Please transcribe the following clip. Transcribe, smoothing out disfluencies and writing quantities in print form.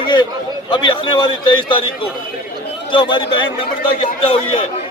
अभी आने वाली 23 तारीख को जो हमारी बहन नम्रता की हत्या हुई है।